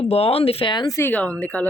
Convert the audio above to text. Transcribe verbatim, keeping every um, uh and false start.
బాగుంది, ఫ్యాన్సీగా ఉంది కలర్.